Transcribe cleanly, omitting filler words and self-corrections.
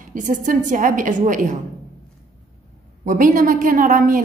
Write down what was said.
لتستمتع بأجوائها. وبينما كان رامي.